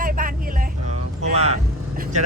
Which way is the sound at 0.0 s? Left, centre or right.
Right.